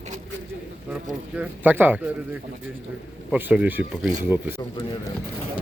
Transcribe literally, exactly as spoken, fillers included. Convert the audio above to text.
Staropolskie? Tak, tak. cztery dychy, pięć dych. Po czterdzieści, po pięćdziesiąt złotych. To nie wiem.